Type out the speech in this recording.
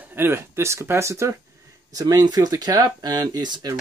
Anyway, this capacitor is a main filter cap and it's a